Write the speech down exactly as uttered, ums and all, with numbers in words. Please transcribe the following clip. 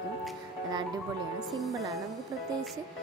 നല്ല അടിപൊളിയാണ്, സിമ്പിളാണ്. നമുക്ക് പ്രത്യേകിച്ച്.